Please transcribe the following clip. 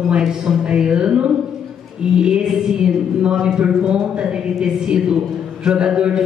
Edson Caiano, e esse nome por conta dele ter sido jogador de